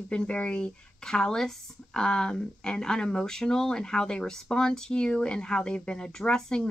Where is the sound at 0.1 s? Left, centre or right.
Left.